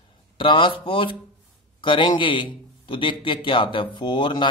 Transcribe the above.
Transpose करेंगे तो देखते हैं क्या आता है। 4 9।